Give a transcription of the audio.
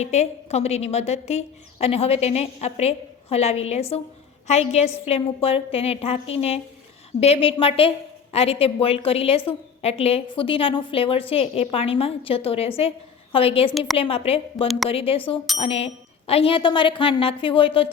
રીતે ખમરીની મદદથી અને હવે તેને આપણે હલાવી લેશું. High gas flame ઉપર તેને ઢાંકીને 2 મિનિટ માટે આ રીતે બોઇલ કરી લેશું, એટલે ફુદીનાનો ફ્લેવર છે એ પાણીમાં જતો રહેશે. હવે ગેસની ફ્લેમ આપણે બંધ કરી દેશું અને અહીંયા તમારે ખાંડ નાખવી હોય તો.